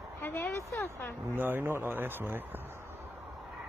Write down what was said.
Have you ever saw one? No, not like this, mate.